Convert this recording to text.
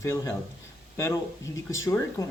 PhilHealth. Pero hindi ko sure kung